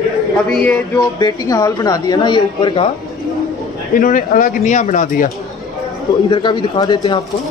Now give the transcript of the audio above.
अभी ये जो वेटिंग हॉल बना दिया ना, ये ऊपर का इन्होंने अलग नया बना दिया, तो इधर का भी दिखा देते हैं आपको।